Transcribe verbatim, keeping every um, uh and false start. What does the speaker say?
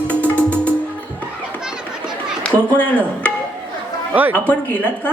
कोण कोण आलं? आपण गेलात का?